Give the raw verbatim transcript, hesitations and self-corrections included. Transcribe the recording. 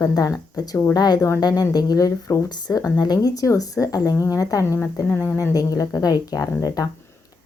നിർബന്ധമാണ്. ഇപ്പോൾ ചൂടായതുകൊണ്ട് തന്നെ എന്തെങ്കിലും ഒരു ഫ്രൂട്ട്സ്, ഒന്നല്ലെങ്കിൽ ജ്യൂസ്, അല്ലെങ്കിൽ ഇങ്ങനെ തണ്ണിമത്തൻ അങ്ങനെ എന്തെങ്കിലുമൊക്കെ കഴിക്കാറുണ്ട് കേട്ടോ.